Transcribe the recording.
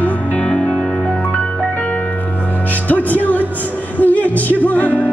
Что делать нечего.